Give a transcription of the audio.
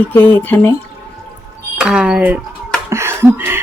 এখানে। আর।